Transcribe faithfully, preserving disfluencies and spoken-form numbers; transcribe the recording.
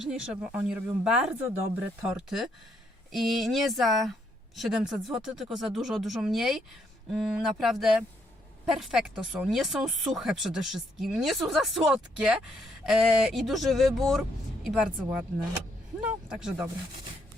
Ważniejsze, bo oni robią bardzo dobre torty i nie za siedemset złotych, tylko za dużo, dużo mniej. Mm, Naprawdę perfekto są, nie są suche przede wszystkim, nie są za słodkie e, i duży wybór i bardzo ładne. No, także dobre.